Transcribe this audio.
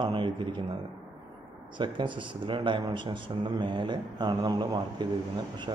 ആണ് എഴുതിയിരിക്കുന്നത്. സെക്കൻഡ് സിസ്റ്റത്തിലെ ഡയമെൻഷൻസിന്റെ മേലെ ആണ് നമ്മൾ മാർക്ക് ചെയ്തിരിക്കുന്നത്. പക്ഷേ